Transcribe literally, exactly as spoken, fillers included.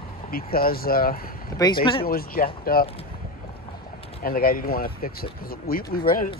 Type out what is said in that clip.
Because uh, The basement? The basement was jacked up, and the guy didn't want to fix it. Because we, we rented it.